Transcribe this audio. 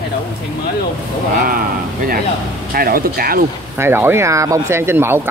Thay đổi bông sen mới luôn. À, cả nhà thay đổi tất cả luôn. Thay đổi bông sen trên mộ.